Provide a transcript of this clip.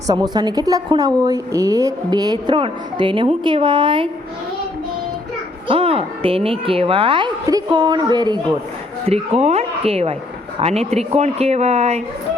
સમોસાને કેટલા ખૂણા હોય? એક, બે, ત્રણ. તો એને શું કહેવાય? હા, તેને કહેવાય ત્રિકોણ. વેરી ગુડ, ત્રિકોણ કહેવાય. આને ત્રિકોણ કહેવાય.